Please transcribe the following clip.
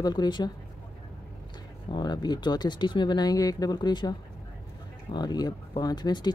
Double crochet और अब ये चौथे स्टिच में बनाएंगे एक डबल क्रोशिया और ये अब पांचवें स्टिच।